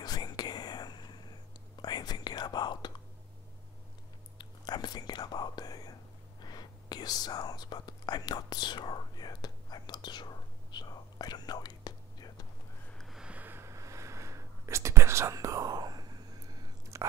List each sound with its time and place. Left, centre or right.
0.0 s whispering: left
4.4 s whispering: left
12.9 s sniff: centre
13.2 s a sound: centre; by 16.6 s right
16.9 s biting: right